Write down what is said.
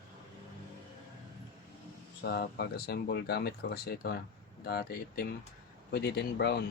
Sa pag-assemble, gamit ko kasi ito dati itim, pwede din brown.